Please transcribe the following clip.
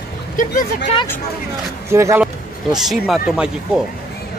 Το είπε 16. Κύριε Καλό, το σήμα το μαγικό.